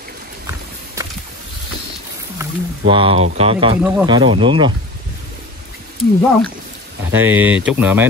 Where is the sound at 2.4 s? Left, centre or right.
Centre.